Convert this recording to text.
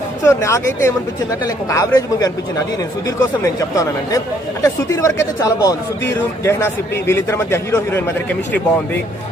So నాకైతే ఏమనిపించింది అంటే లైక్ ఒక యావరేజ్ మూవీ అనిపించింది. అది నేను సుధీర్ కోసం నేను చెప్తానంటే సుధీర్ వరకు అయితే చాలా బాగుంది. సుధీర్, గెహనా సిప్పి వీళ్ళిద్దరి మధ్య హీరో హీరోయిన్ మధ్య కెమిస్ట్రీ బాగుంది.